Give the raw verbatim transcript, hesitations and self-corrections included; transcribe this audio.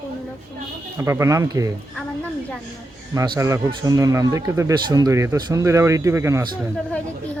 কোনো রকম। আপনার আপনার নাম কি? আমার নাম জান্নাত। মাশাআল্লাহ, খুব সুন্দর নাম, দেখতে তো বেশ সুন্দরী। তো সুন্দরী আবার ইউটিউবে কেন আসলেন? সুন্দর হইলে কি?